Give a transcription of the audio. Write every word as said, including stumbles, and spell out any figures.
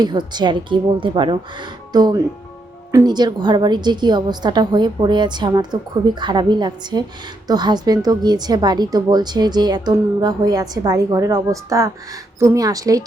হচ্ছে আর কি বলতে পারো। তো নিজের ঘর বাড়ির যে কী অবস্থাটা হয়ে পড়ে আছে, আমার তো খুবই খারাপই লাগছে। তো হাজব্যান্ড তো গিয়েছে বাড়ি, তো বলছে যে এত নোংরা হয়ে আছে বাড়ি ঘরের অবস্থা, তুমি আসলেই।